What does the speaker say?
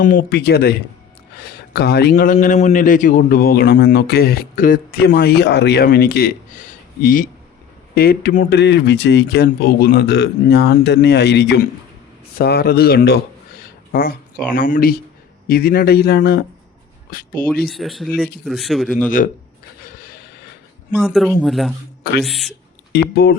മൂപ്പിക്കാതെ കാര്യങ്ങളെങ്ങനെ മുന്നിലേക്ക് കൊണ്ടുപോകണമെന്നൊക്കെ കൃത്യമായി അറിയാം എനിക്ക്. ഈ ഏറ്റുമുട്ടലിൽ വിജയിക്കാൻ പോകുന്നത് ഞാൻ തന്നെയായിരിക്കും. സാറത് കണ്ടോ? ആ കാണാമടി. ഇതിനിടയിലാണ് പോലീസ് സ്റ്റേഷനിലേക്ക് കൃഷ് വരുന്നത്. മാത്രവുമല്ല, കൃഷ് ഇപ്പോൾ